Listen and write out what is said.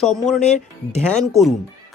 সম্বরণের ধ্যান করুন।